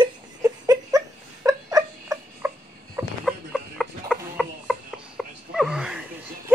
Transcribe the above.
Remember now, they're dropping all over now. As Carter Williams goes up.